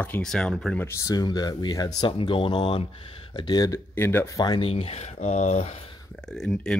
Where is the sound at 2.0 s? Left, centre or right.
Left.